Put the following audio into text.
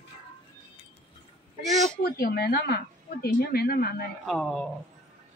它就是护顶门的嘛，护顶型门的嘛，那里。哦。